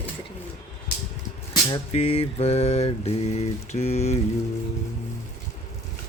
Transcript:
Happy birthday to you.